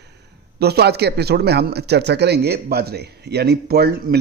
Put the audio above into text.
दोस्तों, आज के एपिसोड में हम चर्चा करेंगे बाजरे यानी पर्ल।